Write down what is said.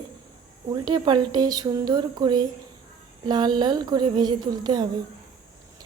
উল্টে পাল্টে সুন্দর করে লাল লাল করে ভেজে তুলতে হবে।